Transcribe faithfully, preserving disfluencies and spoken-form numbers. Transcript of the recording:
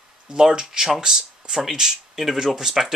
large chunks from each individual perspective.